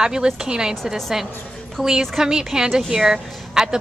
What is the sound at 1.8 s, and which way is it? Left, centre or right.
A woman's voice, centre.